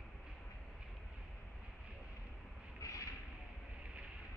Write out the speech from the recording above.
(no speech)